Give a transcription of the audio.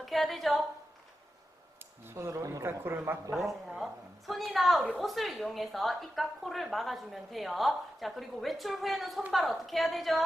어떻게 해야 되죠? 손으로 입과 코를 막고. 맞아요. 손이나 우리 옷을 이용해서 입과 코를 막아주면 돼요. 자, 그리고 외출 후에는 손발 어떻게 해야 되죠?